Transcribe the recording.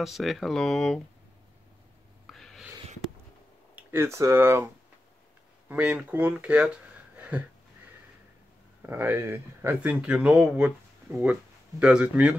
Say hello. It's a Maine Coon cat. I think you know what does it mean.